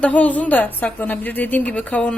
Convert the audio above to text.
Daha uzun da saklanabilir. Dediğim gibi kavanoz.